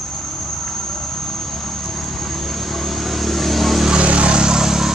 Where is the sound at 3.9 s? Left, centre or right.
Right.